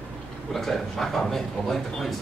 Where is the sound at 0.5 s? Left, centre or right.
Centre.